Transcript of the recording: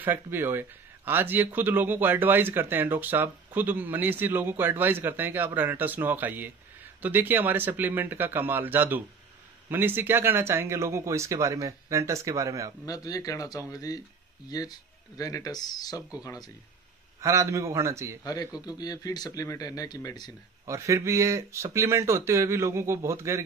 Effect भी हुए। आज ये खुद लोगों को एडवाइज करते हैं डॉक्टर साहब, खुद मनीष जी लोगों को एडवाइज करते हैं कि आप रेनेटस नोवा खाइए। तो देखिए हमारे सप्लीमेंट का कमाल, जादू। मनीष जी क्या कहना चाहेंगे लोगों को इसके बारे में, रेनेटस के बारे में आप? मैं तो ये कहना चाहूंगा जी, ये रेनेटस सबको खाना चाहिए, हर आदमी को खाना चाहिए, हर एक को, क्योंकि ये फीड सप्लीमेंट है, न कि मेडिसिन है। और फिर भी ये सप्लीमेंट होते हुए भी लोगों को बहुत गैर।